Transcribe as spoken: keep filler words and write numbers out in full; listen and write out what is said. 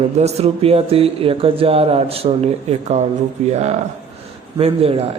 દસ રૂપિયાથી એક હજાર આઠસો ને એકાવન રૂપિયા. મેંદરડા.